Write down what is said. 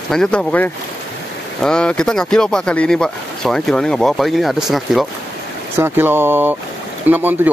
Lanjut dah pokoknya. Kita nggak kilo Pak kali ini Pak. Soalnya kilonya nggak bawa, paling ini ada setengah kilo. Setengah kilo 6 on 7.